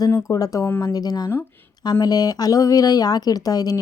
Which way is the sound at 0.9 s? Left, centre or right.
Left.